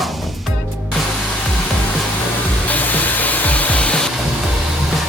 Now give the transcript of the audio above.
(no speech)